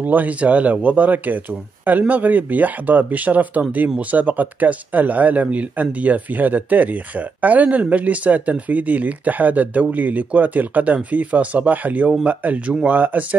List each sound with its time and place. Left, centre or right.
0.0 s speech: right